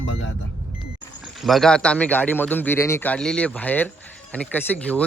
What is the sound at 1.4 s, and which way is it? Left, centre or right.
A man's voice, centre.